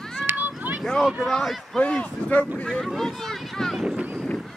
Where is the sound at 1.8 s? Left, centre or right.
Left.